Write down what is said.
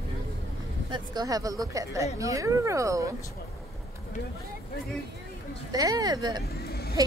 Let's go have a look at that mural. There, the